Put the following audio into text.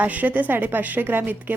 500 ते 550 ग्रॅम इतके.